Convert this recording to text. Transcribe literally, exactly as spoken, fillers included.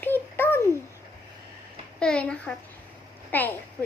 พี่ต้น เลยนะครับ แต่